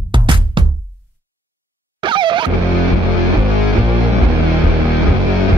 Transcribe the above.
(no speech)